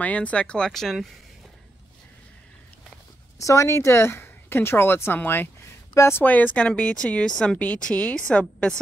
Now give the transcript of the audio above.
My insect collection. So I need to control it some way. Best way is going to be to use some BT, so.